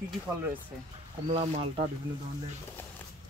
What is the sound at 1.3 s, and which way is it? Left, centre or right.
Speech, right.